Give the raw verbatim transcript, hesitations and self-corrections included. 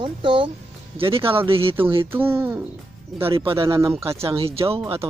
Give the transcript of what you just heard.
Untung. Jadi kalau dihitung-hitung daripada nanam kacang hijau atau